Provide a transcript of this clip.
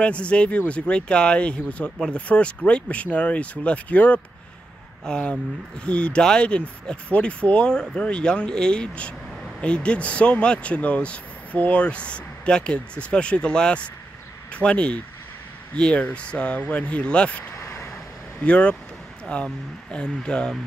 Francis Xavier was a great guy. He was one of the first great missionaries who left Europe. He died at 44, a very young age, and he did so much in those 4 decades, especially the last 20 years when he left Europe and